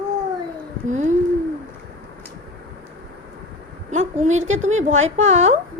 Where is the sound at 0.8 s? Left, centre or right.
Right.